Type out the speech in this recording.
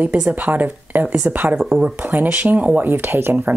Sleep is a part of replenishing what you've taken from.